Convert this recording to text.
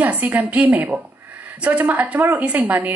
ဆေးခန်းပြေးမယ်ပေါ့။ဆိုတော့ကျမတို့အင်းစိန်မှာနေ။